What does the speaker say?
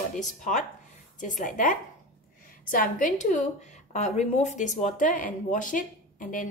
For this pot, just like that. So I'm going to remove this water and wash it, and then